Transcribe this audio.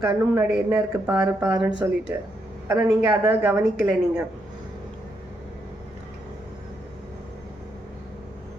கண்ணு முன்னாடி என்ன இருக்குது பாரு பாருன்னு சொல்லிட்டு. ஆனால் நீங்கள் அதை கவனிக்கலை நீங்கள்.